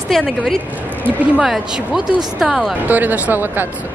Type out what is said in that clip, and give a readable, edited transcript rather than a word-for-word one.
Постоянно говорит, не понимаю, от чего ты устала. Тори нашла локацию.